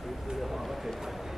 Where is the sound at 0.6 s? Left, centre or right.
Centre.